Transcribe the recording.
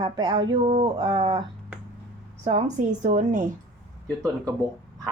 ไปเอาอยู่240นี่ อยู่ต้นกระบกผ